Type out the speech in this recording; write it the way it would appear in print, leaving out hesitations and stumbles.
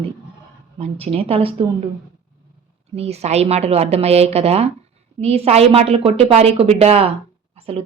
మంచినే తలస్తూ ఉండు. నీ సాయి మాటలు అర్థమయ్యాయి కదా. నీ సాయి మాటలు కొట్టిపారేకు బిడ్డా. అసలు.